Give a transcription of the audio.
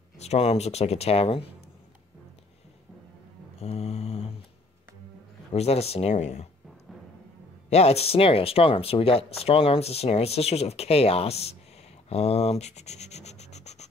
Strongarms looks like a tavern. Or is that a scenario? Yeah, it's a scenario. Strong Arms. So we got Strong Arms, the scenario. Sisters of Chaos.